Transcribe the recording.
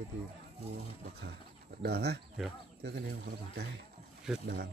Thì mua bạc hà, bạch đàn á. Chứ cái này không phải bằng tre. Bạch đàn.